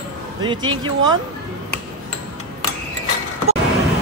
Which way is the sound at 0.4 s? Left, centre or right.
Centre.